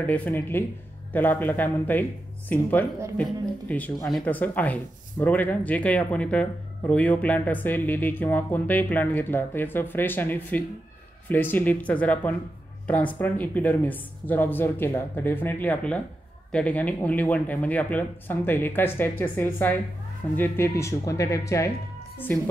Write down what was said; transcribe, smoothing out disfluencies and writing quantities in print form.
Definitely त्याला आपल्याला काय म्हणता येईल? Simple tissue. आणि तसं आहे, बरोबर आहे का? जे काही आपण इथं रोहियो प्लांट असेल, लिली किंवा कोणताही प्लांट घेतला, तर याचं फ्रेश आणि फ्लेशी लिफचा जर आपण ट्रान्सपरंट इपिडर्मिस जर ऑब्झर्व केला, तर डेफिनेटली आपल्याला त्या ठिकाणी only one type, म्हणजे आपल्याला सांगता येईल एकाच टाईपचे सेल्स आहे, म्हणजे ते टिश्यू कोणत्या टाईपचे आहे? सिम्पल.